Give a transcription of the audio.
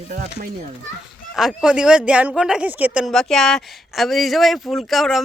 આખો દિવસ ધ્યાન કોણ રાખીશ ખેતર? બાકી આ બધી જો ફૂલકા.